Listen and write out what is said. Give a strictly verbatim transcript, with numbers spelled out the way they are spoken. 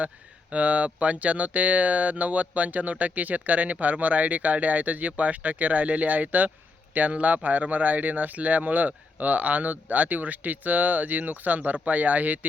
पंच्याण्णव ते नव्वद पंच्याण्णव टक्के शेतकऱ्यांनी farmer I D काढले आहेत. जे पाच टक्के राहिलेले आहेत त्यांना farmer I D नसल्यामुळं अनु अतिवृष्टीचं जी नुकसान भरपाई आहे ती.